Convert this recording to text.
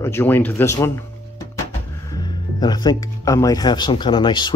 Adjoined to this one. And I think I might have some kind of nice